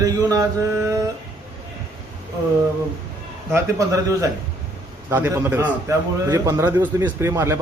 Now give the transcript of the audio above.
घेऊन आज 10 ते 15 दिवस झाले. 10 ते 15 दिवस. हा, त्यामुळे म्हणजे 15 दिवस तुम्ही स्प्रे मारल्या.